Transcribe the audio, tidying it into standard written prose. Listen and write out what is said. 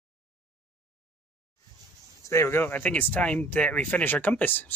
So there we go. I think it's time that we finish our compass.